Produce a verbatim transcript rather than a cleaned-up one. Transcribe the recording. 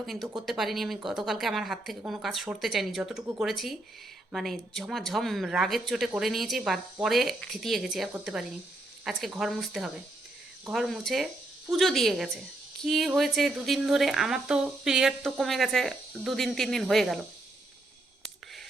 কিন্তু করতে পারিনি আমি গতকালকে। আমার হাত থেকে কোনো কাজ সরতে চাইনি, যতটুকু করেছি মানে ঝমাঝম রাগের চোটে করে নিয়েছি, বা পরে থিতিয়ে গেছি, আর করতে পারিনি। আজকে ঘর মুছতে হবে, ঘর মুছে পুজো দিয়ে গেছে। কি হয়েছে দুদিন ধরে, আমার তো পিরিয়ড তো কমে গেছে, দুদিন তিন দিন হয়ে গেল।